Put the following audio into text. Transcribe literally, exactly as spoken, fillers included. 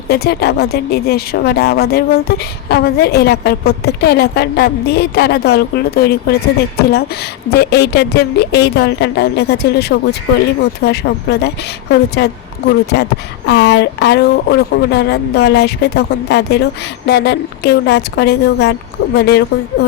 গেছে। এটা আমাদের নিজস্ব, মানে আমাদের বলতে আমাদের এলাকার প্রত্যেকটা এলাকার নাম দিয়েই তারা দলগুলো তৈরি করেছে। দেখছিলাম যে এইটার যেমনি এই দলটার নাম লেখা ছিল সবুজ পল্লী মতুয়া সম্প্রদায় হরুচাঁদ গুরুচাঁদ। আর আরও ওরকম নানান দল আসবে, তখন তাদেরও নানান, কেউ নাচ করে, কেউ গান, মানে এরকম।